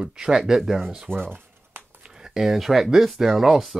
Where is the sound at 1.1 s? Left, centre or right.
Right.